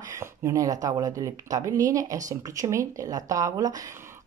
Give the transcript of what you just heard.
Non è la tavola delle tabelline, è semplicemente la tavola.